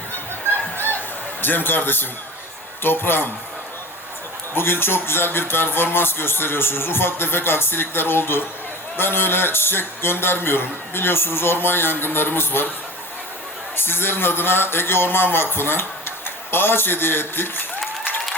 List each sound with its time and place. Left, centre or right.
0.8 s a sound: left
2.8 s speech: left
4.5 s speech: left
13.7 s speech: left